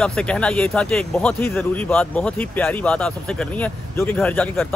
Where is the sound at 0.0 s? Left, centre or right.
Centre.